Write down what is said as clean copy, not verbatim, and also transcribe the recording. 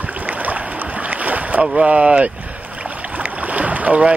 All right. All right.